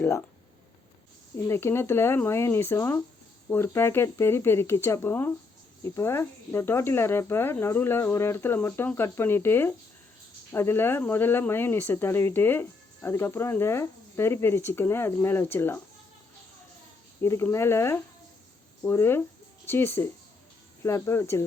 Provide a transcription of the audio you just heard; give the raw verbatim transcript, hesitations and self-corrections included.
இந்த கிண்ணத்தில் மயோனீஸும் ஒரு பேக்கெட் பெரி பெரி கிச்சப்பும். இப்போ இந்த டோட்டிலா ரேப்பை நடுவில் ஒரு இடத்துல மட்டும் கட் பண்ணிவிட்டு அதில் முதல்ல மயோனீஸை தடவிட்டு அதுக்கப்புறம் இந்த பெரி பெரி சிக்கனை அது மேலே வச்சிடலாம். இதுக்கு மேலே ஒரு சீஸு ஃப்ளாப்பை வச்சிடலாம்.